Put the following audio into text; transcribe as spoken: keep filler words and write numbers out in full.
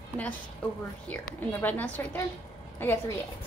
Nest over here, in the red nest right there. I got three eggs.